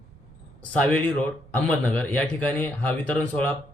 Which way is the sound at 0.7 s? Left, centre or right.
Centre.